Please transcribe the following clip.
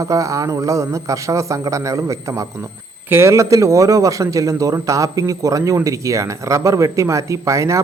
ആണ് ഉള്ളതെന്ന് കർഷക സംഘടനകളും വ്യക്തമാക്കുന്നു. കേരളത്തിൽ ഓരോ വർഷം ചെല്ലുന്തോറും ടാപ്പിംഗ് കുറഞ്ഞുകൊണ്ടിരിക്കുകയാണ്. Rubber വെട്ടിമാറ്റി pineapple.